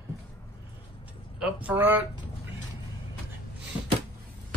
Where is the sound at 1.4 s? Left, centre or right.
Centre.